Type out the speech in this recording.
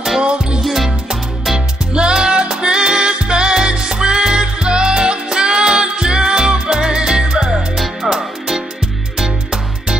Want to you. Let me make sweet love to you, baby.